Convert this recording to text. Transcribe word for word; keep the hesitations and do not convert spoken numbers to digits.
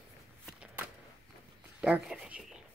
Dark Energy.